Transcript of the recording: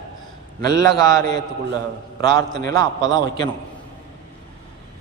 நல்ல காரியத்துக்குள்ள பிரார்த்தனையெல்லாம் அப்போ தான் வைக்கணும்.